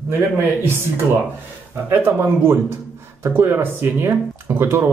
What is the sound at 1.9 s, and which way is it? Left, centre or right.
Speech, right.